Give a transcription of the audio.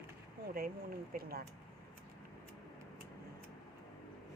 ฮูใดฮูหนึ่งเป็นหลัก